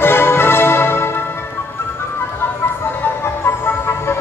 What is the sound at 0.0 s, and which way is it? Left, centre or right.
Music, left.